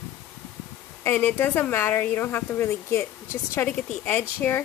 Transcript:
And it doesn't matter, you don't have to really get, just try to get the edge here.